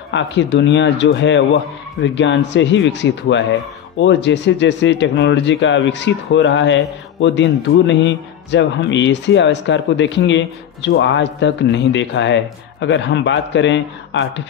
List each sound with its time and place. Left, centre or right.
0.1 s speech: left